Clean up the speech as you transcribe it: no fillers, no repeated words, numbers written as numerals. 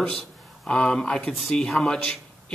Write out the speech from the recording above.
I could see how much